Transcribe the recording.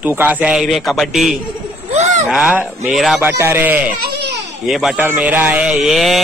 तू कहाँ से आई रे कबड्डी? हाँ, मेरा बटर है ये, बटर मेरा है ये।